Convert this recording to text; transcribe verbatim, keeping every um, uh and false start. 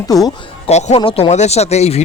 কিন্তু কখনো তোমাদের সাথে এই।